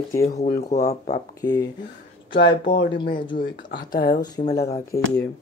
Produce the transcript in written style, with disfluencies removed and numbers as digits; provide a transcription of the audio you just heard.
ये होल को आप आपके ट्राइपॉड में जो एक आता है उसी में लगा के ये।